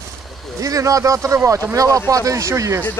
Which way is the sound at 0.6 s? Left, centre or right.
Right.